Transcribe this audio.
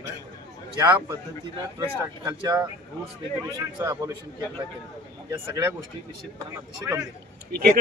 ज्या पद्धतीनं trust act खालच्या रूल्स रेग्युलेशनचं अबॉलिशन केलेलं आहे त्यांनी, या सगळ्या गोष्टी निश्चितपणानं अतिशय गंभीर आहेत.